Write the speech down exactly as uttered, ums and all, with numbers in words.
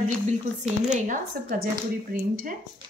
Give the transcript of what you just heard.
Fabric बिल्कुल same रहेगा, सबका जयपुरी प्रिंट है।